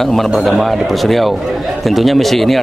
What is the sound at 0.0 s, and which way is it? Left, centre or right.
Speech, centre.